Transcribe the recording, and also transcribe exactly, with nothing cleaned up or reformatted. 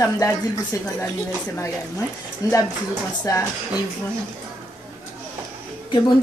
M ta di l pou senkant anivèsè maryaj mwen, m t ap di l konsa, Yvon, ke Bondye.